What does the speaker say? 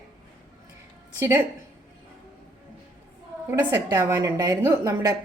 ഇച്ചിരി ഇവിടെ സെറ്റാവാനുണ്ടായിരുന്നു. നമ്മുടെ.